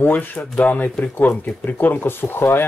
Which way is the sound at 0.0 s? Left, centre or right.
Left.